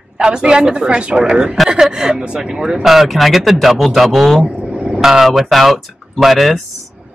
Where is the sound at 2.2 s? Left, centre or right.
Right.